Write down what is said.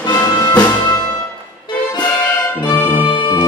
(no speech)